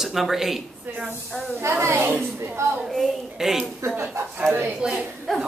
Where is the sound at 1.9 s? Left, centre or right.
Right.